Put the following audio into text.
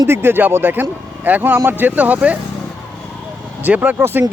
দিক দিয়ে যাব দেখেন, এখন আমার যেতে হবে জেব্রা ক্রসিং।